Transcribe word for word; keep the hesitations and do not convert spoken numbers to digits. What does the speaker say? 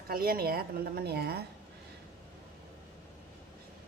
Kalian ya, teman-teman ya.